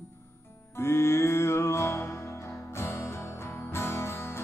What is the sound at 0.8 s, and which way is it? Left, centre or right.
Music, left.